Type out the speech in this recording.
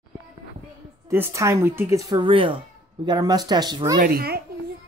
This time we think it's for real. We got our mustaches. We're ready.